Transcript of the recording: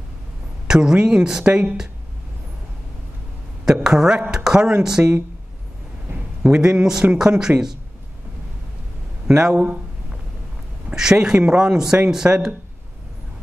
To reinstate the correct currency within Muslim countries. Now, Sheikh Imran Hosein said